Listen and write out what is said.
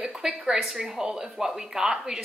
A quick grocery haul of what we got. We just